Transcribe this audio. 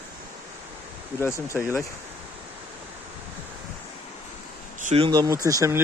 Bir resim çekilek. Suyun da muhteşemliği.